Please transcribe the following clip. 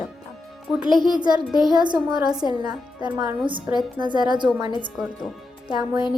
शकता. कुठलेही जर ध्येय समोर असेल ना, तर माणूस प्रयत्न जरा जोमानेच करतो. त्यामुळे.